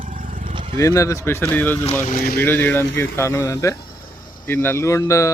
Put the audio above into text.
ఇదేంటంటే స్పెషల్ ఈరోజు మనకు ఈ వీడియో చేయడానికి కారణం ఏంటంటే, ఈ నల్గొండ.